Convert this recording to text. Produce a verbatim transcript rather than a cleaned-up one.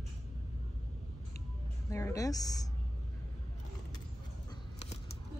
There it is.